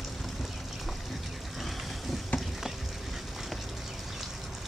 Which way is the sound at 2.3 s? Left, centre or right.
Left.